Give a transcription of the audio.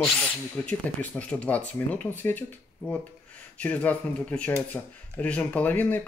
Можно даже не крутить, написано, что 20 минут он светит. Вот. Через 20 минут выключается. Режим половины.